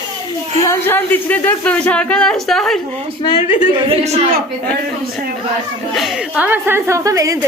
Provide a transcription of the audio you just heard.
Krem şanti içine dökmemiş arkadaşlar. Merve dökmüş. Öyle bir şey yok. Öyle bir şey yok. Ama sen sabahtan elin.